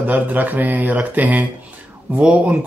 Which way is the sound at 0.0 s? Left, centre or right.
Right.